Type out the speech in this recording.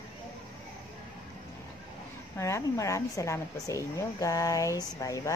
Maraming maraming salamat po sa inyo, guys. Bye-bye.